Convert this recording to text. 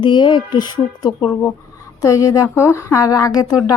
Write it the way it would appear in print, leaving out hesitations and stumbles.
দিয়ে একটু শুক্তো করব। তো এই যে দেখো, আর আগে তো।